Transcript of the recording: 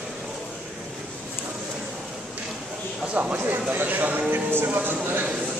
Ma sa, ma che?